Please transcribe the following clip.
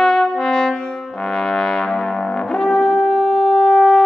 (no speech)